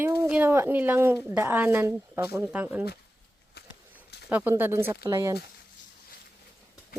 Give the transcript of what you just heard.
Yung ginawa nilang daanan papuntang ano, papunta dun sa palayan.